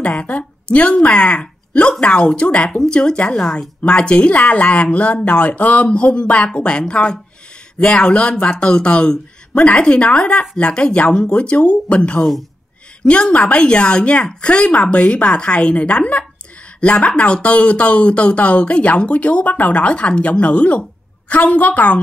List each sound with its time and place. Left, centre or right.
0.1 s speech: left
12.2 s a man's voice: centre
13.0 s a woman's voice: left